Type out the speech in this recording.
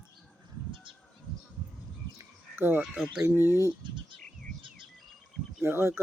ก็ต่อไปนี้ ยายอ้อยก็